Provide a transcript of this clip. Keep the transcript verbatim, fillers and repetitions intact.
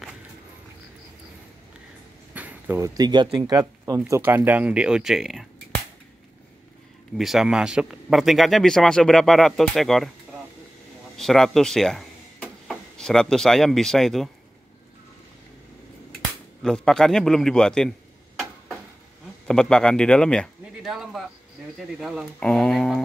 Tuh, tiga tingkat untuk kandang D O C. Bisa masuk, per tingkatnya bisa masuk berapa ratus ekor? seratus ya. seratus ayam bisa itu. Loh, pakannya belum dibuatin? Tempat pakan di dalam ya? Ini di dalam, Pak. D O C di dalam. Oh.